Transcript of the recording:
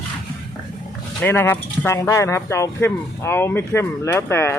นี่นะครับ สั่งได้นะครับจะเอาเข้มเอาไม่เข้มแล้วแต่